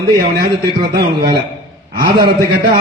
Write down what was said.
வந்து எவனையாவது திட்டுறது தான் உங்க வேலை. ஆதாரத்தை கேட்டா.